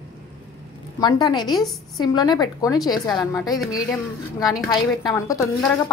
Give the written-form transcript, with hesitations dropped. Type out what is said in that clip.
మంట అనేది సిమ్లోనే పెట్టుకొని చేసేయాలన్నమాట. ఇది మీడియం కానీ హై పెట్టినామనుకో తొందరగా.